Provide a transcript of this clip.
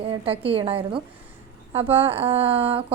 ടക്ക് ചെയ്യണമായിരുന്നു. അപ്പോൾ.